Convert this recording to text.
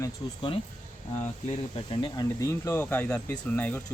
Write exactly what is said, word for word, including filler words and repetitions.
చూసుకొని క్లియర్గా పెట్టండి. అండ్ దీంట్లో ఒక ఐదారు పీసులు ఉన్నాయి కూడా.